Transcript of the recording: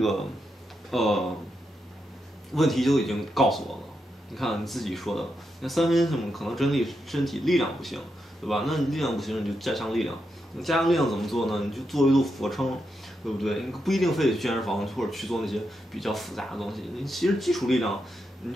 个问题就已经告诉我了。你看你自己说的，那三分什么可能真的身体力量不行，对吧？那你力量不行，你就加强力量。你加强力量怎么做呢？你就做一做俯卧撑，对不对？你不一定非得去健身房或者去做那些比较复杂的东西。你其实基础力量，你。